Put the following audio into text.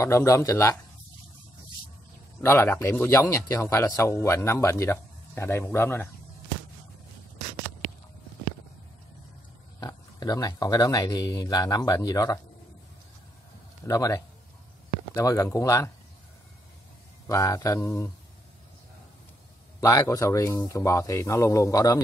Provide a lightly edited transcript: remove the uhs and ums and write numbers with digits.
Có đốm đốm trên lá. Đó là đặc điểm của giống nha, chứ không phải là sâu bệnh, nấm bệnh gì đâu. Đây một đốm nữa nè. Đó, cái đốm này, còn cái đốm này thì là nấm bệnh gì đó rồi. Đốm ở đây, đốm ở gần cuống lá này. Và trên lá của sầu riêng chuồng bò thì nó luôn luôn có đốm.